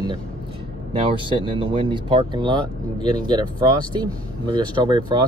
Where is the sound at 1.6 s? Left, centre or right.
Centre.